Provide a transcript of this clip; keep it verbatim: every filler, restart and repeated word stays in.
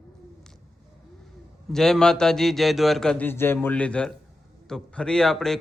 જય માતાજી, જય દ્વારકાધીશ, જય મુરલીધર. તો ફરી આપણે.